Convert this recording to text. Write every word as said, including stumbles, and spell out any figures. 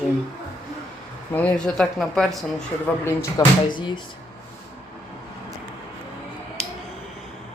Малий вже так наперся, ну ще два блінчика хай з'їсть.